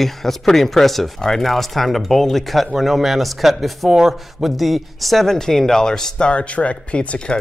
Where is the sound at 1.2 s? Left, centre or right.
Centre.